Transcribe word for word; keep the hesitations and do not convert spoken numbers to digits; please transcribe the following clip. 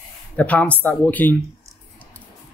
The pump start working.